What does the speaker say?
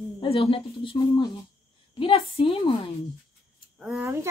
Mas os netos tudo chamam de manhã. Vira assim, mãe.